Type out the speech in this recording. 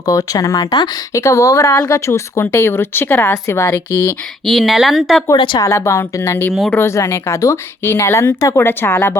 అనమాట. ఇక ఓవరాల్గా చూసుకుంటే ఈ వృశ్చిక రాశి వారికి ఈ నెలంతా కూడా చాలా బాగుంటుందండి. ఈ 3 రోజులనే కాదు, ఈ నెలంతా కూడా చాలా.